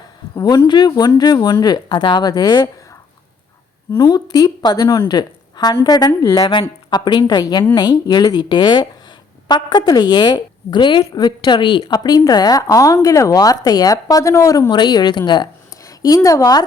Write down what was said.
111, அதாவது 111, 111 அப்படின்ற எண்ணை எழுதிட்டு பக்கத்திலேயே கிரேட் விக்டரி அப்படின்ற ஆங்கில வார்த்தையை 11 முறை எழுதுங்க. இந்த வார்த்தை.